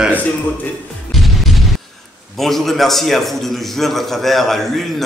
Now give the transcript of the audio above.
Bonjour et merci à vous de nous joindre à travers l'une.